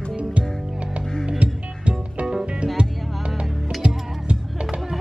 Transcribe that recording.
Maddie a hug. Yes.